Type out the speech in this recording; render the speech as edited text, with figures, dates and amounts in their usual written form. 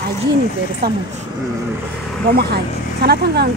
Agini je rwchapmung. Bomo hai. Sana thangkha.